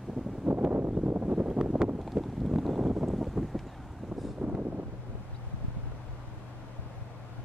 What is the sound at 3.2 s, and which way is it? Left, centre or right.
Wind, centre.